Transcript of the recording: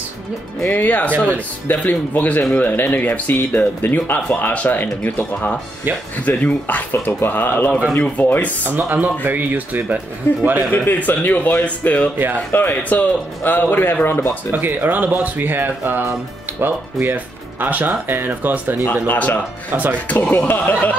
Yeah, so it's definitely focusing on new. And then you have see the new art for Asha and the new Tokoha. Yep. The new art for Tokoha, along with a new voice. I'm not very used to it, but whatever. It's a new voice still. Yeah. All right. So what do we have around the box then? Okay, around the box we have we have Asha and of course the new logo. Asha. Oh, sorry. Tokoha.